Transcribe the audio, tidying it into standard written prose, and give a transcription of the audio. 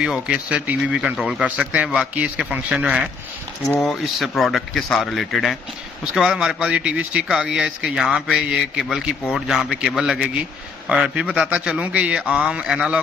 हो के इससे टीवी भी कंट्रोल कर सकते हैं। बाकी इसके फंक्शन जो हैं वो इस प्रोडक्ट के साथ रिलेटेड हैं। उसके बाद हमारे पास ये टीवी स्टिक आ गई है। इसके यहाँ पे ये केबल की पोर्ट जहाँ पे केबल लगेगी। और फिर बताता चलूँ कि ये आम एनालॉग।